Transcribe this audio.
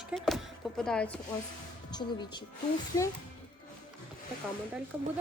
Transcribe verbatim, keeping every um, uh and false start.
Попадаються ось чоловічі туфлі. Така моделька буде.